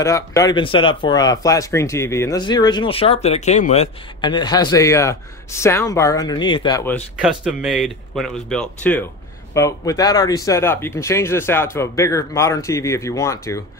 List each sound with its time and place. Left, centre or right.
0.0 s speech: centre
7.2 s speech: centre